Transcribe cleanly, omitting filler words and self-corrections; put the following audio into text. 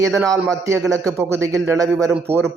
இதனால் மத்திய கிழக்கு பகுதியில் நிலவி வரும் போர்.